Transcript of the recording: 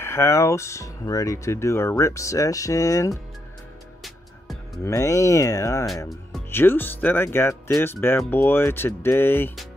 House, ready to do a rip session. Man, I am juiced that I got this bad boy today.